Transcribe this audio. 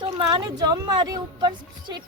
तो माँ ने जम मारी ऊपर से।